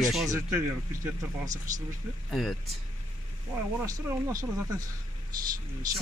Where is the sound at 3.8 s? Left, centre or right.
Centre.